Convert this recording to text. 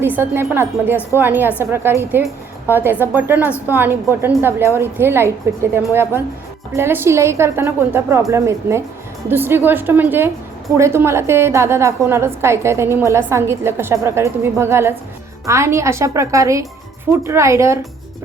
दिसत नाही पण आतमध्ये असतो. आणि अशा प्रकारे इथे त्याचा बटन असतो आणि बटन दाबल्यावर इथे लाईट पेटते, त्यामुळे आपल्याला शिलाई करताना कोणता प्रॉब्लेम येत नाही. दुसरी गोष्ट म्हणजे पुढे तुम्हाला ते दादा दाखवणारच काय काय त्यांनी मला सांगितलं, कशा प्रकारे तुम्ही बघालच. आणि अशा प्रकारे फूट रायडर.